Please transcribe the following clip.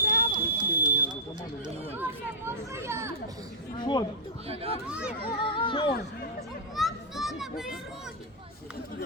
Що? Що?